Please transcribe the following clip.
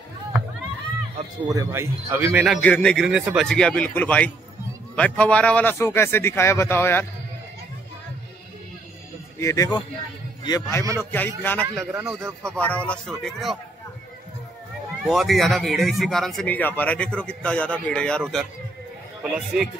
अब छोड़े भाई, अभी मैं ना गिरने गिरने से बच गया बिल्कुल भाई। भाई फवारा वाला शो कैसे दिखाया बताओ यार। ये देखो ये भाई मतलब क्या ही भयानक लग रहा है ना उधर फवारा वाला शो, देख रहे हो। बहुत ही ज्यादा भीड़ है, इसी कारण से नहीं जा पा रहा है। देख रहे हो कितना ज्यादा भीड़ है यार उधर। प्लस एक।